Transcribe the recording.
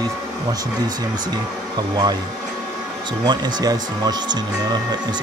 Washington DC Embassy, Hawaii. So one NCIC in Washington, another NCIC.